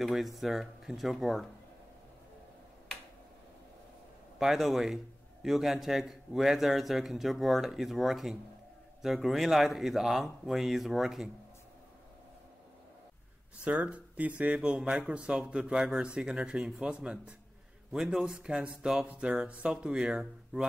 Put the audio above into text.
With the control board. By the way, you can check whether the control board is working. The green light is on when it's working. Third, disable Microsoft driver signature enforcement. Windows can stop the software.